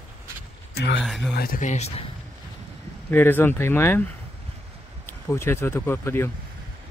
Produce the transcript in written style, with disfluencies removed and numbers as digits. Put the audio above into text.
Ну, это, конечно, горизонт поймаем. Получается вот такой вот подъем.